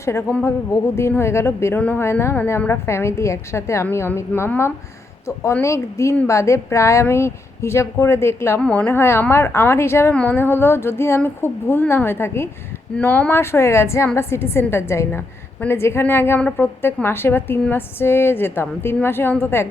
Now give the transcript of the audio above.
সেরকমভাবে বহুদিন হয়ে গেল বেরোনো হয় না, মানে আমরা ফ্যামিলি একসাথে, আমি, অমিত, মাম্মাম। তো অনেক দিন বাদে প্রায় আমি হিসাব করে দেখলাম, মনে হয় আমার আমার হিসাবে মনে হলো, যদি আমি খুব ভুল না হয়ে থাকি, 9 মাস হয়ে গেছে আমরা সিটি সেন্টার যাই না। মানে যেখানে আগে আমরা প্রত্যেক মাসে বা 3 মাসে যেতাম, 3 মাসে অন্তত।